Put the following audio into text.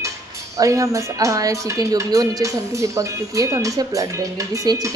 और यहाँ हमारा चिकन जो भी हो नीचे से हल्की सी पक चुकी है, तो हम इसे पलट देंगे, जिससे चिकन।